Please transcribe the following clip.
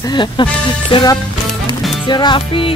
Si Rafi.